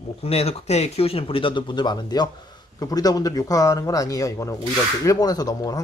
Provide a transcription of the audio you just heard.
뭐 국내에서 칵테일 키우시는 breeder 분들 많은데요. 그 breeder 분들 욕하는 건 아니에요. 이거는 오히려 일본에서 넘어온.